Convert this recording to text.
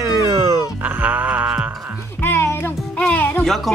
Meu. Ah. Eram. E olha como